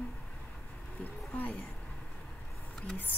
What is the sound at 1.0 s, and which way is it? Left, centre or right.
Speech, left.